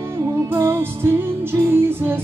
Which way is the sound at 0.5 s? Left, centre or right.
Right.